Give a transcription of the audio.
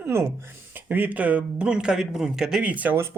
Ну, від брунька від бруньки. Дивіться, ось.